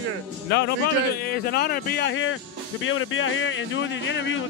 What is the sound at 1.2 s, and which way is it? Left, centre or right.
Speech, left.